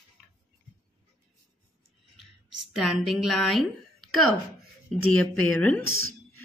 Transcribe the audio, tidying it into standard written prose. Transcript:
Standing line, curve. Dear parents.